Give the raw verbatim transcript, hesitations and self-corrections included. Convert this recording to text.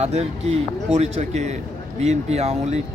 তাদের কি পরিচয়কে বিএনপি, আওয়ামী লীগ?